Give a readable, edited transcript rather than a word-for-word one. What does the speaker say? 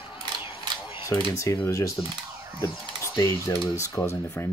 So we can see if it was just the stage that was causing the frame.